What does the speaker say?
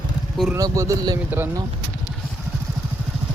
पूर्ण बदललंय मित्रांनो.